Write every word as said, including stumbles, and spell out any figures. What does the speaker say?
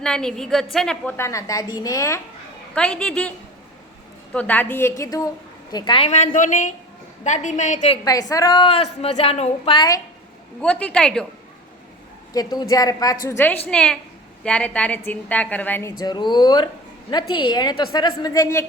ઘટનાની વિગત છે ને પોતાના દાદીને કહી દીધી. તો દાદીએ કીધું કે કાંઈ વાંધો નહીં. દાદીમાએ તો એક ભાઈ સરસ મજાનો ઉપાય ગોતી કાઢ્યો કે તું જ્યારે પાછું જઈશ ને ત્યારે તારે ચિંતા કરવાની જરૂર નથી. એણે તો સરસ મજાની એક.